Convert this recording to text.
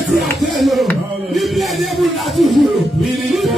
Di atè yo. Li plede pou l la toujou. Pleading.